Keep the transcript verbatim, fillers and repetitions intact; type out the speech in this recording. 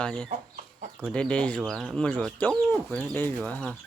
Của đây đây rùa mà rùa chống của đây rùa ha.